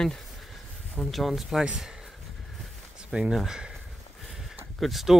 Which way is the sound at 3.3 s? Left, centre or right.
Centre.